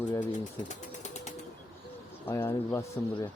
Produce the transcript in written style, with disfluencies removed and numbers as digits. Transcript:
Buraya bir insin. Ayağını bir bassın buraya.